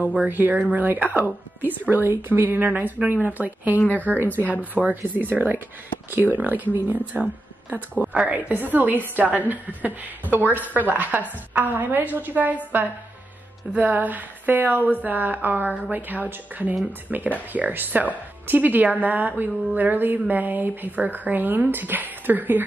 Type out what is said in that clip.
We're here and we're like, oh, these are really convenient and nice. We don't even have to like hang their curtains we had before because these are like cute and really convenient. So that's cool. All right, this is the least done. The worst for last. I might have told you guys, but the fail was that our white couch couldn't make it up here. So TBD on that. We literally may pay for a crane to get it through here.